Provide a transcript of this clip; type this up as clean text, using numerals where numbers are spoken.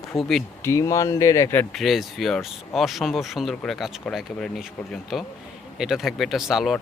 খুবই ডিমান্ডের একটা dress viewers, অসম্ভব সুন্দর করে কাজ করা একেবারে নিচ পর্যন্ত। এটা থাকবে এটা সালোয়ার।